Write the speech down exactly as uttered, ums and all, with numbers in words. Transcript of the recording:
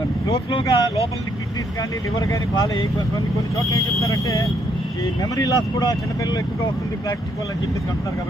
Slow స్లోగా లోపల kidneys కానీ లివర్ కానీ పాలు కొన్ని కొన్ని చోట్ల ఏం చెప్తారంటే ఈ మెమరీ లాస్ కూడా చిన్నపిల్లలు ఎక్కువగా వస్తుంది ప్లాస్టిక్ వల్ల అని చెప్పేసి అంటున్నారు. కాబట్టి.